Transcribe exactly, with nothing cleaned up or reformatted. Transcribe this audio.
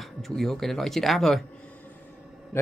Chủ yếu cái lõi chiết áp thôi.